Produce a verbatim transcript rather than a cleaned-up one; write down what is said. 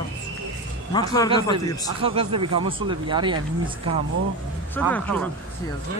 მართლა არ გაპატიებს. ახალგაზრდები გამოსულები არიან იმის გამო ამ აქციაზე.